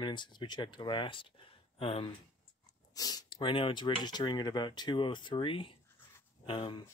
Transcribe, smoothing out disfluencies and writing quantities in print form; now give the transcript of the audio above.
Minutes since we checked it last. Right now it's registering at about 203.